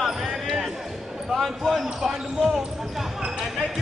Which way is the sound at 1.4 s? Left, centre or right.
Centre.